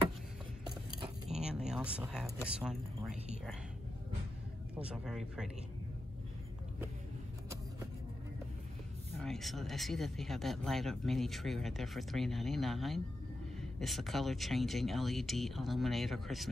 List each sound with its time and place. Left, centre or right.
1.0 s a sound: right
1.5 s speech: centre
4.7 s speech: centre
9.1 s speech: centre